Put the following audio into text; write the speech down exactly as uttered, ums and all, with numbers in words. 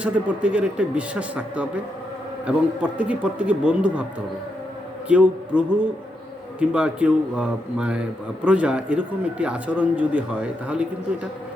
সাথে প্রত্যেকের একটা বিশ্বাস রাখতে হবে এবং প্রত্যেকে প্রত্যেকে বন্ধু ভাবতে হবে। কেউ প্রভু কিংবা কেউ মানে প্রজা, এরকম একটি আচরণ যদি হয় তাহলে কিন্তু এটা।